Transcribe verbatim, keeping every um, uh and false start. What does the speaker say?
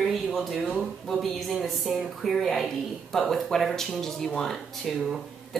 You will do will be using the same query I D, but with whatever changes you want to the